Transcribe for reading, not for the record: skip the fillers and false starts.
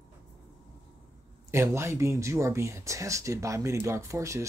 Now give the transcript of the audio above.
And light beings, you are being tested by many dark forces.